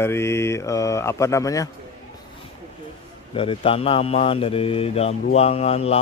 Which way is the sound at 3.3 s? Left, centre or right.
Left.